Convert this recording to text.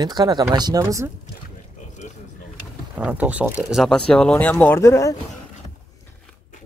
Endi qanaqa mashinamizni? Ha, 96. Запаска baloni ham bordir, a?